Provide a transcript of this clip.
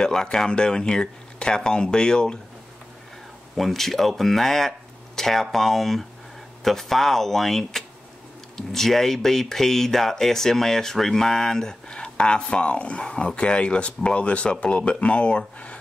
Like I'm doing here, tap on build. Once you open that, tap on the file link jbp.sms remind iPhone. Okay, let's blow this up a little bit more.